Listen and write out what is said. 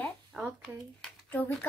Okay.